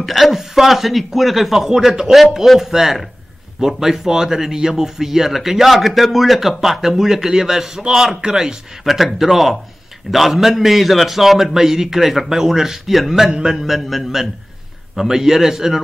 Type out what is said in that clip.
Invas in die koninkryk van God, dit opoffer, word my Vader in die hemel verheerlik. En ja, ek het 'n moeilike pad, 'n moeilike lewe, 'n swaar kruis wat ek dra. En daar's min mense wat saam met my hierdie kruis, wat my ondersteun. Min, min, min, min, min. Maar my Here is in en